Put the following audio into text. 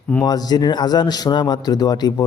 মুয়াজ্জিনের আজান শোনা মাত্র দোয়াটি।